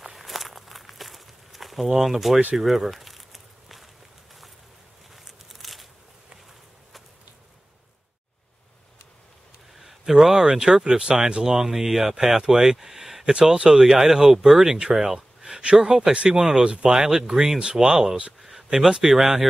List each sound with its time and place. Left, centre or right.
0.0 s walk: centre
2.0 s speech: centre
2.5 s a sound: centre
5.1 s a sound: centre
9.8 s speech: centre
13.3 s speech: centre
13.7 s speech: centre
16.6 s speech: right
16.9 s speech: centre
18.7 s speech: right
19.0 s speech: centre